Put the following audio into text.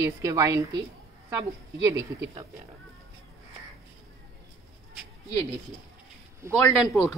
इसके वाइन की सब। ये देखिए कितना प्यारा है, ये देखिए गोल्डन।